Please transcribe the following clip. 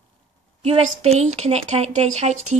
USB connector, there's HD.